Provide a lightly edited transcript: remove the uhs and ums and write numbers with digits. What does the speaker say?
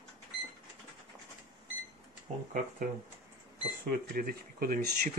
Он как-то пасует перед этими кодами считывания.